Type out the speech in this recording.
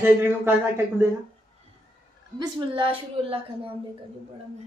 बिस्मिल्लाह, शुरू अल्लाह का नाम लेकर जो बड़ा।